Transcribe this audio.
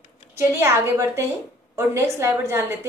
चलिए आगे बढ़ते हैं और नेक्स्ट लाइन पर जान लेते।